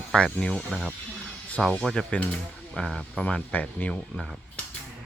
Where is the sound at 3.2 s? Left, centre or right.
Left.